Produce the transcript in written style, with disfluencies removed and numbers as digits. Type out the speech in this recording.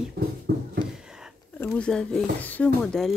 Vous avez ce modèle.